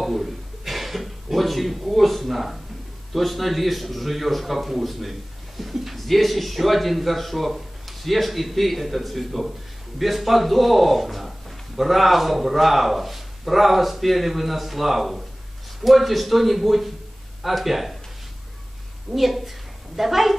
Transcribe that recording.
Очень вкусно. Точно лист жуешь капустный. Здесь еще один горшок. Съешь и ты этот цветок. Бесподобно! Браво, браво! Право, спели вы на славу. Спойте что-нибудь опять. Нет, давайте.